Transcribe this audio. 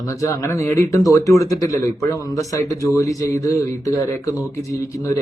എന്ന് വെച്ചാൽ അങ്ങനെ നേടിയിട്ടും തോറ്റു കൊടുത്തിട്ടില്ലല്ലോ. ഇപ്പോഴും അന്തസ്സായിട്ട് ജോലി ചെയ്ത് വീട്ടുകാരെയൊക്കെ നോക്കി ജീവിക്കുന്ന ഒരു